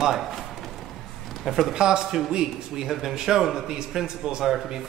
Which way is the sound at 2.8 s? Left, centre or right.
Centre.